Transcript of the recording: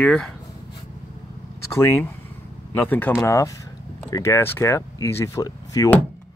Here, it's clean, nothing coming off. Your gas cap, EZ Fuel.